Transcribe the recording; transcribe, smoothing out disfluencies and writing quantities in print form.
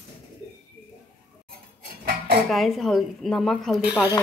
तो गाइस नमक हल्दी पाउडर।